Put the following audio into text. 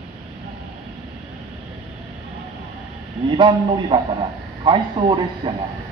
2番乗り場から回送列車が。